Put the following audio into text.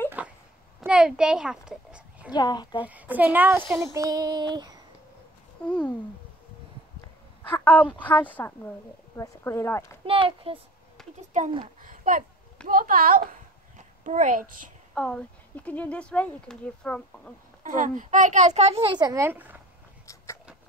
No, they have to. Yeah. So now it's going to be... Handstand, really, basically, like. No, because we just done that. Right, what about bridge? Oh, you can do this way, you can do from. Right, guys, can I just say something?